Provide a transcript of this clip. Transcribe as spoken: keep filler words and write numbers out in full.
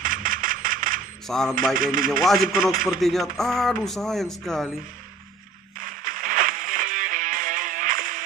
Sangat baik aimingnya, wajib knock sepertinya. Aduh, sayang sekali.